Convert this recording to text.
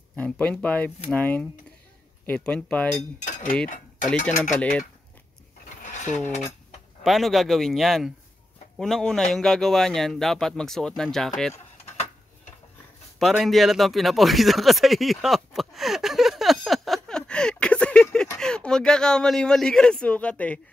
9.5, 9, 8.5, 8. Paliit yan ng paliit. So, paano gagawin yan? Unang-una, yung gagawa niyan, dapat magsuot ng jacket. Para hindi halatang pinapawisan ka sa ihap. Kasi magkakamali-mali ka ng sukat eh.